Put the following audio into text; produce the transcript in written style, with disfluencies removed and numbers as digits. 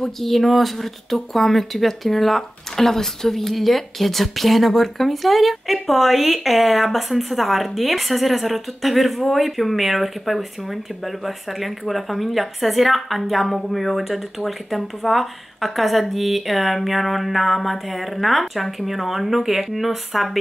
Pochino, soprattutto qua metto i piatti nella lavastoviglie, che è già piena, porca miseria. E poi è abbastanza tardi. Stasera sarò tutta per voi, più o meno, perché poi questi momenti è bello passarli anche con la famiglia. Stasera andiamo, come vi avevo già detto qualche tempo fa, a casa di mia nonna materna. C'è anche mio nonno che non sta